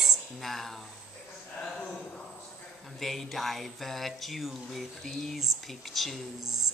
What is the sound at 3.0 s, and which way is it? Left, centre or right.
Speech, centre.